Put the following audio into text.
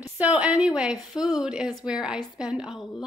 So anyway, food is where I spend a